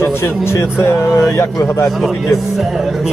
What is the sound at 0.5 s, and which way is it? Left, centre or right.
Speech, left.